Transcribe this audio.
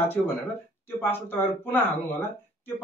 थियो भनेर। त्यो पासवर्ड तपाईँहरू पुनः हाल्नु होला। त्यो।